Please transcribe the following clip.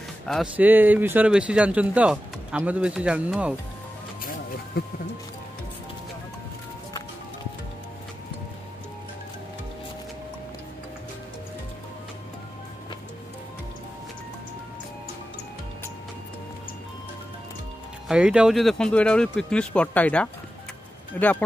ଆଉ ସେ ଏଇ ବିଷୟରେ ବେଶୀ ଜାଣିଛନ୍ତି ତ, ଆମେ ତ ବେଶୀ ଜାଣିନୁ। ଆଉ ଏଇଟା ହେଉଛି, ଦେଖନ୍ତୁ, ଏଇଟା ହେଉଛି ପିକନିକ୍ ସ୍ପଟ୍ଟା। ଏଇଟା ଆପଣ।